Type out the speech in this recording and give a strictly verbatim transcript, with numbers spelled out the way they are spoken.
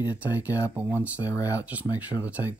To take out, but once they're out, just make sure to take